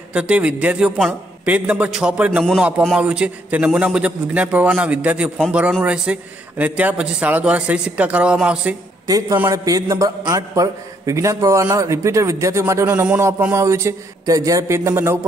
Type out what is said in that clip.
તો તે વિદ્યાર્થીઓ પણ પેજ નંબર 6 પર નમૂનો આપવામાં આવ્યો છે. તે નમૂના મુજબ વિજ્ઞાન પ્રવાહના વિદ્યાર્થીઓ ફોર્મ ભરવાનું રહેશે અને ત્યાર પછી શાળા દ્વારા સહી સિક્કા કરવામાં આવશે. તે જ પ્રમાણે પેજ નંબર 8 પર વિજ્ઞાન પ્રવાહના રિપીટર વિદ્યાર્થીઓ માટેનો નમૂનો આપવામાં આવ્યો છે. જ્યારે પેજ નંબર 9 પર